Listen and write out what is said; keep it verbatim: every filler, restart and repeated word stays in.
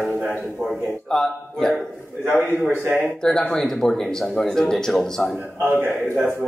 You imagine board games. Uh, yeah. Is that what you were saying? They're not going into board games. I'm going into So- digital design. Okay, that's what.